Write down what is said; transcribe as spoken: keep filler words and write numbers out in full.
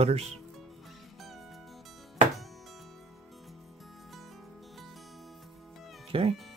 Letters. Okay.